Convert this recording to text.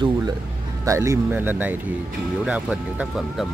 Du tại Lim lần này thì chủ yếu đa phần những tác phẩm tầm.